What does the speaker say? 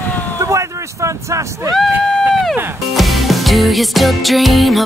The weather is fantastic. Woo! Do you still dream?